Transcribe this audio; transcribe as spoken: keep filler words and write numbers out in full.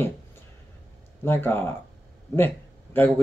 なんか、ね、外国。